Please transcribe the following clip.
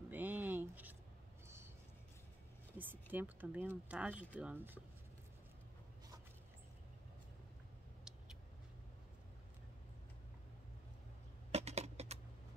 Também. Esse tempo também não tá ajudando.